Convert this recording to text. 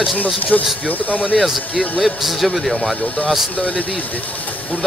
Açılmasını çok istiyorduk ama ne yazık ki bu hep Kızılcabölük'e mal oldu. Aslında öyle değildi. Burada